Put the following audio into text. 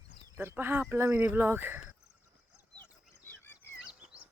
तर पहा आपला मिनी ब्लॉग.